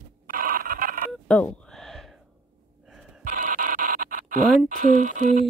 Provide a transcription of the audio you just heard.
Oh. 1, 2, 3.